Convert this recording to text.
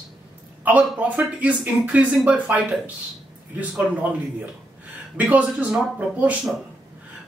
Our profit is increasing by 5 times. It is called non-linear because it is not proportional.